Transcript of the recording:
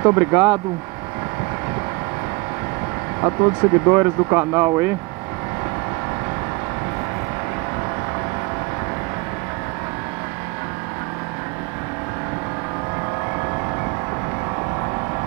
Muito obrigado a todos os seguidores do canal aí.